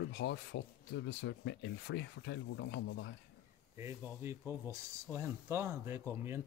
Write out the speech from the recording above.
Har fått besøk med elfly. Fortell, hvordan havna det her? Det var vi på Voss og henta. Det kom i en.